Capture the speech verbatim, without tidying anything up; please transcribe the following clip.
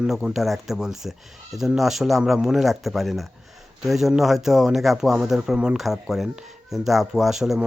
কোনটা রাখতে বলছে, এজন্য আসলে আমরা মনে রাখতে পারি না। তো এই জন্য হয়তো অনেক আপু আমাদের উপর মন খারাপ করেন, কিন্তু আপু আসলে।